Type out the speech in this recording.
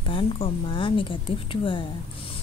8, negatif 2.